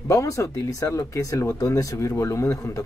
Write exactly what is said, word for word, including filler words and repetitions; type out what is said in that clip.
Vamos a utilizar lo que es el botón de subir volumen junto